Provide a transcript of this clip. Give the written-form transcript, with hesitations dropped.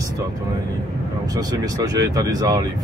To není. Já už jsem si myslel, že je tady záliv.